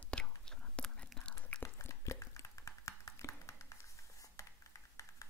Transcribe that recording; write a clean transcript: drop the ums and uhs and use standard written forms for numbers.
Trovo su una zona del naso, chi se ne frega.